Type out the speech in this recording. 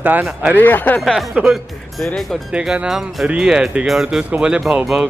अरे यार तो तेरे कुत्ते का नाम री है, ठीक है, और तू उसको बोले भाऊ भाऊ।